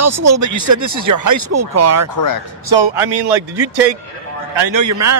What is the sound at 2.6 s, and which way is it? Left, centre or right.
Speech, right.